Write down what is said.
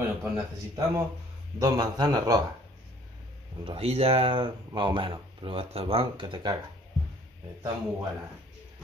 Bueno, pues necesitamos dos manzanas rojas. Rojillas más o menos, pero estas van que te cagas. Están muy buenas.